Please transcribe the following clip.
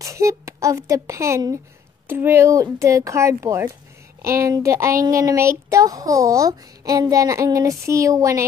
tip of the pen through the cardboard. And I'm going to make the hole, and then I'm going to see you when I